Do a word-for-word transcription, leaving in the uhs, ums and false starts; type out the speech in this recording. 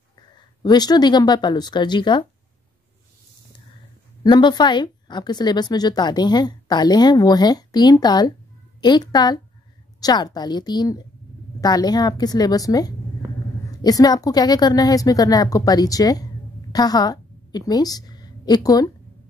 विष्णु दिगंबर पलुस्कर जी का। Number five, आपके syllabus में जो ताले हैं ताले हैं वो हैं तीन ताल, एक ताल, चार ताल। ये तीन ताले हैं आपके सिलेबस में। इसमें आपको क्या क्या करना है? इसमें करना है आपको परिचय, ठहा, it means इकुन।